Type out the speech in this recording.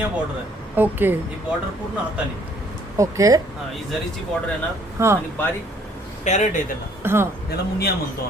Border आहे. ही border पूर्ण हाताने. हा, ही जरीची बॉर्डर येणार. आणि बारीक पॅरेट आहे त्याला. त्याला मुनिया म्हणतो.